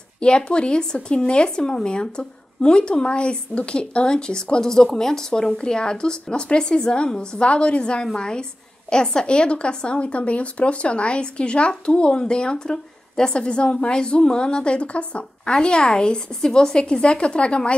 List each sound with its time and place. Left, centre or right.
0.2 s speech: left
15.5 s speech: left